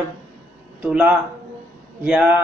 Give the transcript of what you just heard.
तुला या।